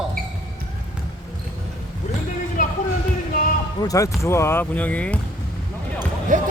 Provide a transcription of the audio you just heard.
우리 흔들리지 마. 코를 흔들리지 마. 오늘 자유투 좋아, 문영이.